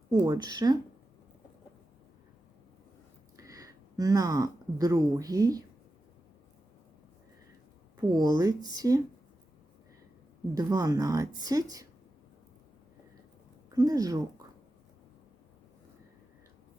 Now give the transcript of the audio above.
Отже, на другій полиці 12 книжок.